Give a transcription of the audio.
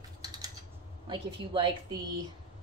Like if you like the